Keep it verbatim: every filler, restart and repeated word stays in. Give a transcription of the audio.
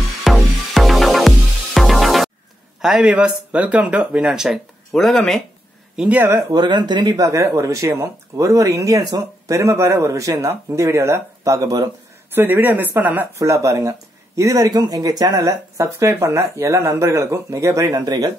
Hi viewers, welcome to Win and Shine. உலகமே இந்தியாவை ஒரு கணம் திரும்பி பார்க்குற ஒரு விஷயமும் ஒரு ஒரு இந்தியன்ஸும் பெருமைப்படுற ஒரு விஷயம் தான் இந்த வீடியோல பார்க்க போறோம். ஸோ இந்த வீடியோ மிஸ் பண்ணாம ஃபுல்லா பாருங்க. இது வரைக்கும் எங்க சேனலை சப்ஸ்கிரைப் பண்ண எல்லா நண்பர்களுக்கும் மிகப்பெரிய நன்றிகள்.